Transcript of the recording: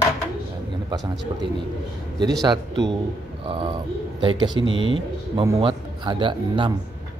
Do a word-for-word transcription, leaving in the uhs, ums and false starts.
Ya, dengan pasangan seperti ini. Jadi satu uh, diecast ini memuat ada enam.